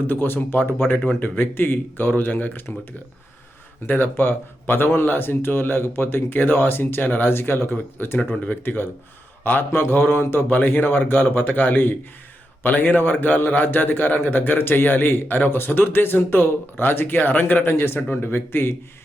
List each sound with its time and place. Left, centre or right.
0.1 s a man's voice: left
3.8 s a man's voice: left